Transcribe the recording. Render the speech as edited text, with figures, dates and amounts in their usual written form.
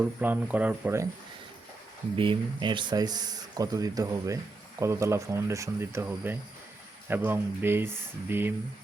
Plan করার পরে বিম এর সাইজ কত দিতে হবে, কততলা ফাউন্ডেশন দিতে হবে এবং বেস, বিম।